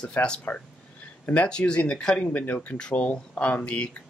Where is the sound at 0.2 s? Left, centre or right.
Left.